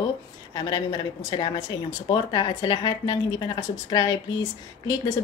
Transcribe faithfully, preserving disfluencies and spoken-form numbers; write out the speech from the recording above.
Uh, maraming maraming pong salamat sa inyong suporta at sa lahat ng hindi pa nakasubscribe, please click the